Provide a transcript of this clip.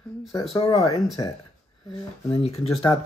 So it's all right, isn't it? Yeah. And then you can just add